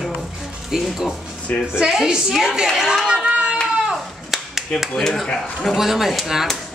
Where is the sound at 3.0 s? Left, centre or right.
Right.